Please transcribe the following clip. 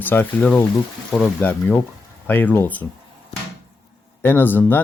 Misafirler olduk. Problem yok. Hayırlı olsun. En azından.